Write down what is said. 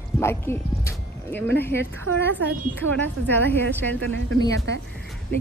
बाकी ये मेरा हेयर थोड़ा सा ज़्यादा हेयर स्टाइल तो मेरे को नहीं आता है।